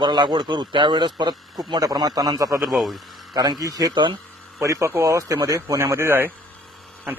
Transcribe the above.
लागवड करू त्यावेळेस परत खूप मोठ्या प्रमाणात तणांचा प्रादुर्भाव होईल, कारण की हे तण परिपक्व अवस्थेमध्ये होण्यामध्ये आहे. आणि